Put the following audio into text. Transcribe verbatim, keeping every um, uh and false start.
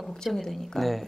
걱정이 되니까. 네.